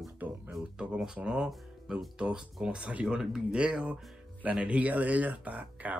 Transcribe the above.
Me gustó cómo sonó, me gustó cómo salió en el video. La energía de ella está cabrón.